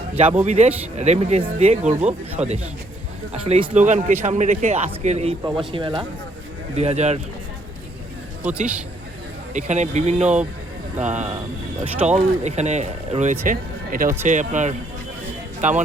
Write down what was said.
যাব বিদেশ, রেমিটেন্স দিয়ে গড়ব স্বদেশ। আসলে এই স্লোগানকে সামনে রেখে আজকের এই প্রবাসী মেলা 2025। এখানে বিভিন্ন স্টল এখানে রয়েছে। এটা হচ্ছে আপনার তামান।